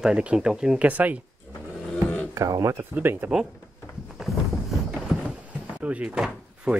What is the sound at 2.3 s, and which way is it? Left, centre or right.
Speech, right.